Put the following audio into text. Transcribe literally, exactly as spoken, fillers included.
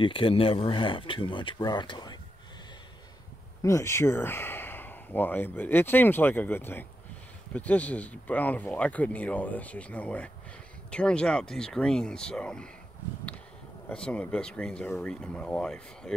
You can never have too much broccoli. I'm not sure why, but it seems like a good thing. But this is bountiful. I couldn't eat all this. There's no way. Turns out these greens, um, that's some of the best greens I've ever eaten in my life.